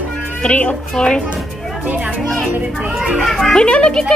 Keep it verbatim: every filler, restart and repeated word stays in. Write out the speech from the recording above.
Three of four. Uy, nalagi ka.